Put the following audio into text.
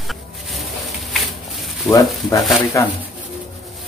Buat bakar ikan.